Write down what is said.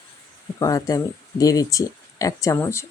কড়াতে আমি দিয়ে দিচ্ছি 1 চামচ।